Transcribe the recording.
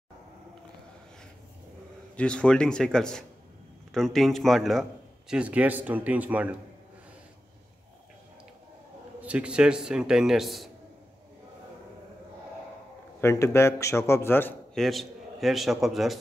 These folding cycles 20-inch model, these gears 20-inch model. 6 years and 10 years. Front back shock absorbers, hair shock absorbers.